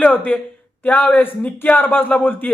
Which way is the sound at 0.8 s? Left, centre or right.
Left.